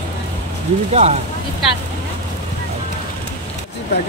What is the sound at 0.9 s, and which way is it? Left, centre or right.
Speech, right.